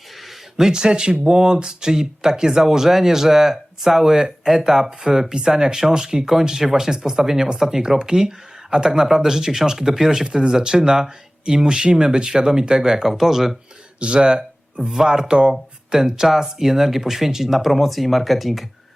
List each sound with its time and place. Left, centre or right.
0.3 s speech: centre
14.0 s speech: centre